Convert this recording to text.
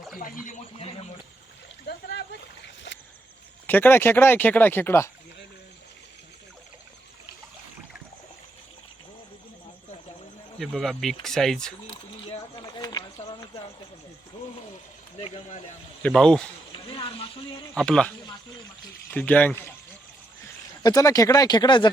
खेकडा, खेकडा आहे, खेकडा, खेकडा. हे बघा, बिग साईज. हे भाऊ आपला, ती गँग. चला, खेकडा आहे, खेकडा आहे.